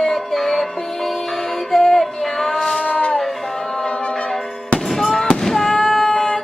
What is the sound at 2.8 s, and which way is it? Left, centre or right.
Shofar, left.